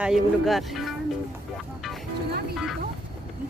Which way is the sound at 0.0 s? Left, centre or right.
Centre.